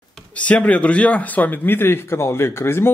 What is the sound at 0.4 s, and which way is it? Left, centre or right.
A man's voice, left.